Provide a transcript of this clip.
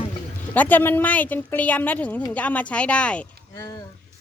แล้วจนมันไหม้จนเกรียมแล้วถึงจะเอามาใช้ได้ เออ